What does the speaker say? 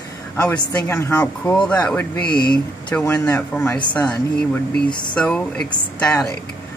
I was thinking how cool that would be to win that for my son. He would be so ecstatic.